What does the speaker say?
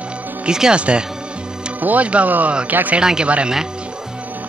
किसके वास्ते? वो बाबा क्या सेडां के बारे में।